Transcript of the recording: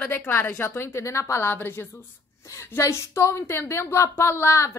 Declara, já estou entendendo a palavra, Jesus. Já estou entendendo a palavra.